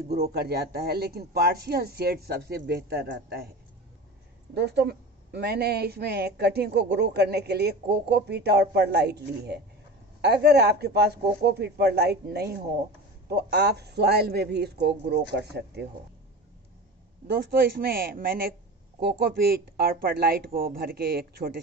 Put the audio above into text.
Grow कर जाता है, लेकिन पार्शियल शेड सबसे बेहतर रहता है। दोस्तों, मैंने इसमें कटिंग को ग्रो करने के लिए कोकोपीट और परलाइट ली है। अगर आपके पास कोकोपीट परलाइट नहीं हो तो आप सॉइल में भी इसको ग्रो कर सकते हो। दोस्तों, इसमें मैंने कोकोपीट और परलाइट को भर के एक छोटे